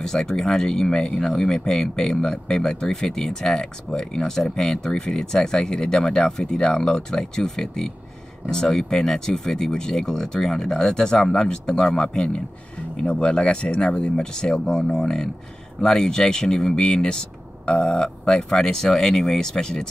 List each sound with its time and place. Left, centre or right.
0.0 s speech: centre